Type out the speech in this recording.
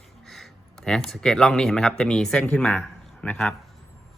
สังเกตร่องนี้เห็นไหมครับ จะมีเส้นขึ้นมานะครับ